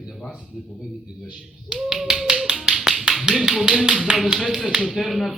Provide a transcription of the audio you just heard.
Для вас не повинен підвищитися. Він повинен залишитися 14.